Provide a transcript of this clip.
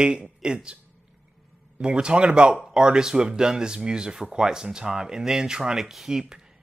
When we're talking about artists who have done this music for quite some time and then trying to keep